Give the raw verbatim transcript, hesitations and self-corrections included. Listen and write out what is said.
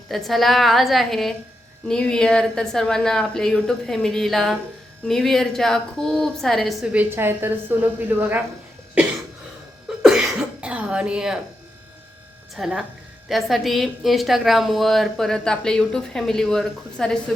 तर चला, आज आहे न्यू इयर, तर सर्वांना आपल्या यूट्यूब फॅमिलीला न्यू इयरच्या खूप साऱ्या शुभेच्छा आहेत. तर सोनू पिलू बघा आणि चला, त्यासाठी इंस्टाग्रामवर परत आपल्या यूट्यूब फॅमिलीवर खूप सारे.